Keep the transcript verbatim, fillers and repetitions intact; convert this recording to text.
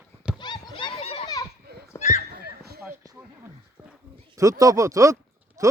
Tut topu tut.